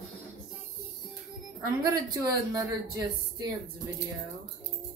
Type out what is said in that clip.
I'm gonna do another Just Dance video.